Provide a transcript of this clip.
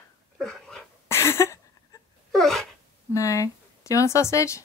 No. Do you want a sausage?